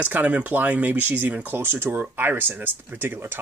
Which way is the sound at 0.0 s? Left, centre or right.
Centre.